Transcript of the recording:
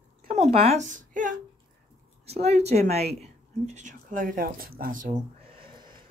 Come on, Baz. Here. There's loads here, mate. Let me just chuck a load out to Basil.